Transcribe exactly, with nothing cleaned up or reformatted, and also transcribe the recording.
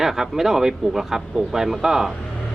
ครับ ไม่ต้องเอาไปปลูกหรอกครับ ปลูกไปมันก็